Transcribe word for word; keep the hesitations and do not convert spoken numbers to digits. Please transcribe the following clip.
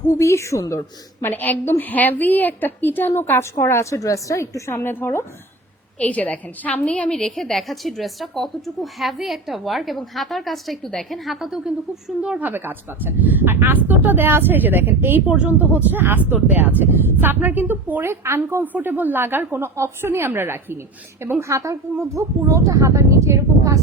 খুবই সুন্দর, মানে একদম হেভি একটা পিটানো কাজ করা আছে ড্রেসটা। একটু সামনে ধরো, এই যে দেখেন, সামনেই আমি রেখে দেখাচ্ছি ড্রেসটা কতটুকু হ্যাভি একটা ওয়ার্ক। এবং হাতার কাজটা একটু দেখেন, হাতাতেও কিন্তু খুব সুন্দরভাবে কাজ পাচ্ছেন। আর আস্তরটা দেয়া আছে, এই যে দেখেন, এই পর্যন্ত হচ্ছে আস্তর দেয়া আছে। তো আপনার কিন্তু পরে আনকমফোর্টেবল লাগার কোনো অপশনই আমরা রাখিনি। এবং হাতার মধ্যেও পুরোটা হাতার নিচে এরকম কাজ।